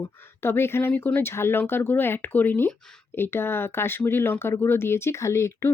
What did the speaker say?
তবে এখানে আমি কোনো ঝাল লঙ্কার গুঁড়ো অ্যাড করিনি, এটা কাশ্মীরি লঙ্কার গুঁড়ো দিয়েছি খালি একটু।